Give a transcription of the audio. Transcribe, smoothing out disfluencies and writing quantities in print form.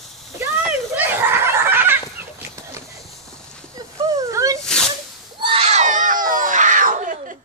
Go! Go.